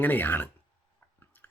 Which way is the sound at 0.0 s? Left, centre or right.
Left.